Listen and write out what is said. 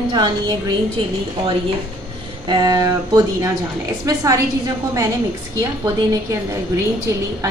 जानी है green chilli और ये पुदीना जान है। इसमें सारी चीज़ों को मैंने मिक्स किया। पुदीने के अंदर ग्रीन चिली,